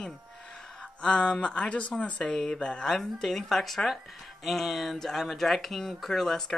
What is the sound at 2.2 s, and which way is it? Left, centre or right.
Speech, centre.